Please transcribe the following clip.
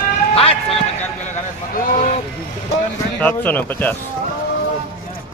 750 રૂપિયા. 750.